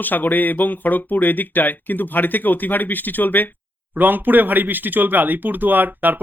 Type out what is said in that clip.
সাগরে এবং খড়গপুর এদিকটায় কিন্তু ভারী থেকে অতি ভারী বৃষ্টি চলবে। রংপুরে ভারী বৃষ্টি চলবে, আলিপুরদুয়ার, তারপর।